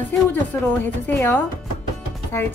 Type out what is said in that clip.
새우젓으로 해주세요. 잘.